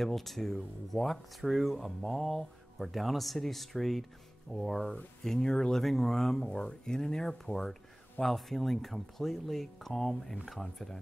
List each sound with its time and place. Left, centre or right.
0.0 s speech: centre
5.2 s speech: centre
5.8 s speech: centre
6.5 s speech: left; by 11.0 s centre